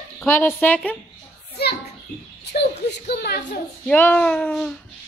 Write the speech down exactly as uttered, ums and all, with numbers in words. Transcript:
Qual e sekim? Sık. Çok kuşku. Ya.